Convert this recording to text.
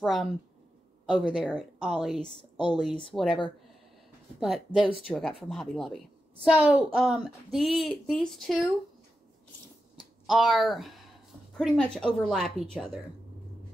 From over there at Ollie's, whatever. But those two I got from Hobby Lobby. So these two are pretty much overlap each other.